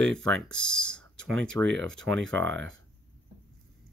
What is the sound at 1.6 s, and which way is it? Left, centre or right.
Speech, right.